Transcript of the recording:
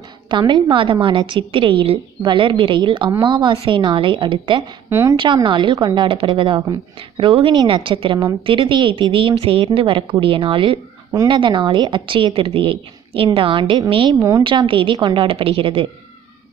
தமிழ் மாதமான சித்திரையில் வளர்பிறையில் அமாவாசை நாளை அடுத்த மூன்றாம் நாளில் கொண்டாடப்படுவதாகும். ரோகிணி நட்சத்திரமும் திருதியை திதியும் சேர்ந்து வரக்கூடிய நாளில் உன்னத நாளே அட்சய திருதியை. இந்த ஆண்டு மே 3ஆம் தேதி கொண்டாடப்படுகிறது.